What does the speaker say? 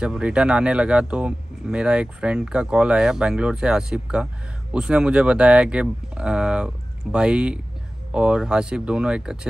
जब रिटर्न आने लगा तो मेरा एक फ्रेंड का कॉल आया बेंगलोर से, आसिफ का। उसने मुझे बताया कि भाई और हासिब दोनों एक अच्छे